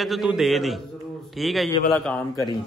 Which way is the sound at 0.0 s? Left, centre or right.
Centre.